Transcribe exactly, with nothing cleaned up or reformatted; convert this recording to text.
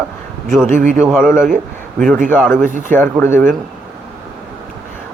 যদি ভিডিও ভালো লাগে, ভিডিওটিকে আরও বেশি শেয়ার করে দেবেন।